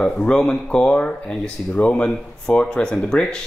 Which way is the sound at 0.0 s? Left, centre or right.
Centre.